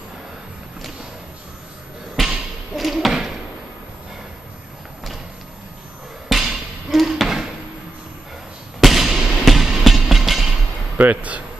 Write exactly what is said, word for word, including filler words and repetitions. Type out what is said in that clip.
Pet.